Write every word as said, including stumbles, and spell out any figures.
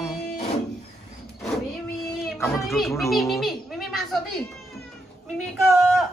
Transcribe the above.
Mimi, mana Kamu duduk Mimi? dulu. Mimi, Mimi, Mimi masuk, Mi. Mimi ke.